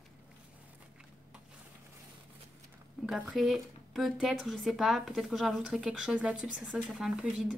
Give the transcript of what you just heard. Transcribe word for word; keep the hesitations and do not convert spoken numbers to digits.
Donc après, peut-être, je sais pas, peut-être que je rajouterai quelque chose là-dessus parce que ça, ça fait un peu vide.